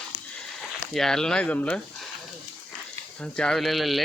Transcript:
यायला नाही जमलं. आणि त्यावेळेला.